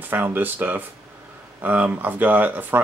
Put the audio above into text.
Found this stuff. I've got a front